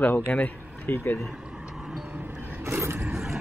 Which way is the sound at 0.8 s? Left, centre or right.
Left.